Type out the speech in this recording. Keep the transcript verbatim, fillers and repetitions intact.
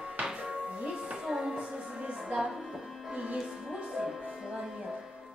Есть солнце, звезда и есть восемь планет.